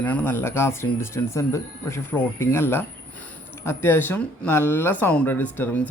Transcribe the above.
നല്ല casting distance ഉണ്ട്, പക്ഷേ ഫ്ലോട്ടിംഗ് അല്ല. അത്യാവശ്യം നല്ല സൗണ്ട്, ഡിസ്റ്റർബിങ്.